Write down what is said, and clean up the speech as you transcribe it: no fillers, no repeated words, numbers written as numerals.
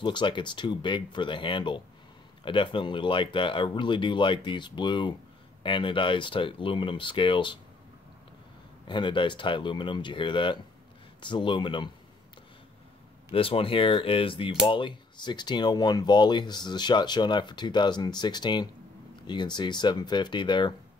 Looks like it's too big for the handle. I definitely like that. I really do like these blue anodized aluminum scales. Anodized Tiluminum, did you hear that? It's aluminum. This one here is the Volley, 1601 Volley. This is a SHOT Show knife for 2016. You can see 750 there.